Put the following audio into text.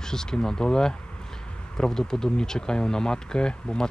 Wszystkie na dole. Prawdopodobnie czekają na matkę, bo matka